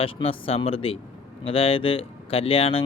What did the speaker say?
ഭക്ഷണ സമൃദ്ധി, അതായത് കല്യാണ.